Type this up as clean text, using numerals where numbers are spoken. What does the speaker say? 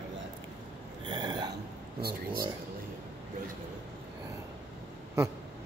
That. Up and down the streets of Italy, roads of Italy. Huh.